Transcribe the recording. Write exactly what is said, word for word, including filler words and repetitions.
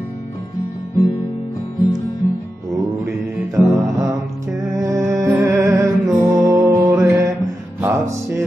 우리 다 함께 노래합시다.